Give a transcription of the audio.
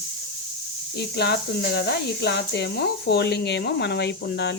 ఈ క్లాత్ ఉంది కదా, ఈ క్లాత్ ఏమో ఫోల్డింగ్ ఏమో మన వైపు ఉండాలి.